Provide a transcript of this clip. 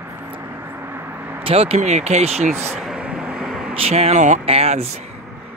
Telecommunications channel as